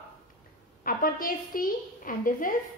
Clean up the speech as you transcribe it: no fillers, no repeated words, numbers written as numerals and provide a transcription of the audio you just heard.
Uppercase T and this is